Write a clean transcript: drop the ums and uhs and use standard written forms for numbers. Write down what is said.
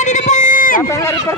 Di depan. Siapa yang lari?